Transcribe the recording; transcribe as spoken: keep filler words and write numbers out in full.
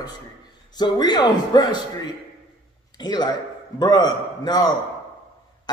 Street. So we on Front Street. He like, bruh, no.